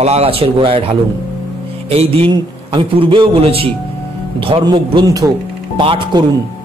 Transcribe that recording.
কলা গাছের গোড়ায় ঢালুন। এই দিন আমি পূর্বেও বলেছি, ধর্মগ্রন্থ পাঠ করুন।